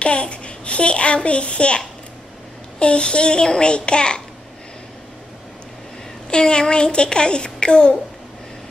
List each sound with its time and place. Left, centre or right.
0.0 s a child's voice: left
2.8 s child singing: left
6.3 s a child's voice: left